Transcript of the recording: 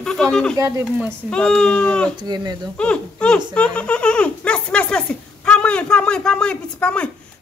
Fò m gade pou m wè si m pa jwenn yon lòt remèd ankò pou pye sa yo. Mèsi, mèsi, mèsi. Pa manyen l, pa manyen l, pa manyen l, pitit, pa manyen l.